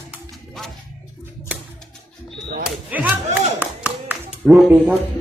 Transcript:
ลูกดีครับ